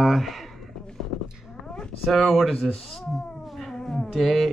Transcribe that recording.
So what is this? Day